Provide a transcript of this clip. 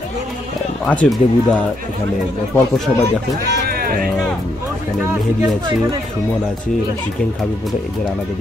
আছে দেবুদা এখানে, পরপর সবাই দেখো। এখানে মেহেদি আছে, সুমন আছে, এরা চিকেন খাবে বলে এদের আলাদা।